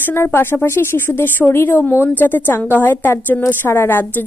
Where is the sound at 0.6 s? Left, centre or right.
Left.